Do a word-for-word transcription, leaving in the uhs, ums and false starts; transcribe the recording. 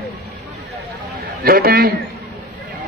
যদি।